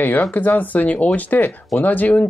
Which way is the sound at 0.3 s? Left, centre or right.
Left.